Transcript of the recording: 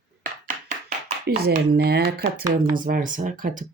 Üzerine katığınız varsa katık.